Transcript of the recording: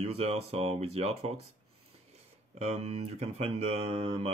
Users or with the Hardforks. You can find my